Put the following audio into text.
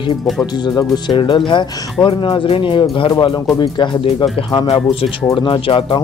ही बहुत ही ज़्यादा गुस्सेडल है और नाज़रीन ये घर वालों को भी कह देगा कि हाँ मैं अब उसे छोड़ना चाहता हूँ।